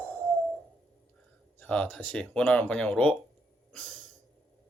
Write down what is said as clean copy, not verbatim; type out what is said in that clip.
자, 다시 원하는 방향으로.